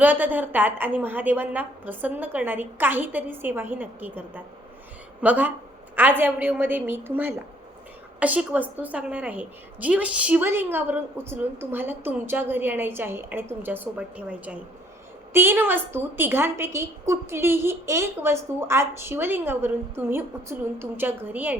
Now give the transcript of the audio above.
व्रत धरतात आणि महादेवांना प्रसन्न करणारी काहीतरी सेवाही नक्की करतात. बघा, आज या व्हिडिओमध्ये मी तुम्हाला अशी एक वस्तू सांगणार आहे जी शिवलिंगावरून उचलून तुम्हाला तुमच्या घरी आणायची आहे आणि तुमच्यासोबत ठेवायची आहे. तीन वस्तू, तिघांपैकी कुठलीही एक वस्तू आज शिवलिंगावरून तुम्ही उचलून तुमच्या घरी.